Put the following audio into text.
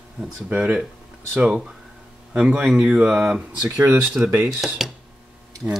That's about it. So I'm going to secure this to the base.